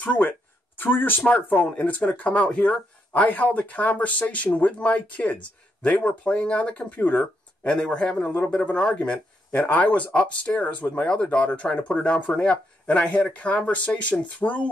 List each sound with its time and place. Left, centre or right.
0.0 s speech: left
0.7 s speech: left